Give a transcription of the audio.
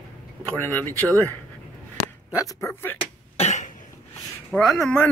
Pointing at each other. That's perfect. We're on the money.